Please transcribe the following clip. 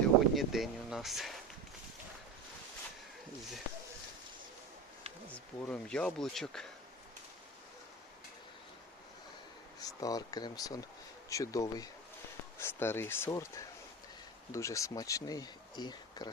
Сьогодні день у нас з збором яблучок. Star Crimson, чудовий старий сорт, дуже смачний і красивий.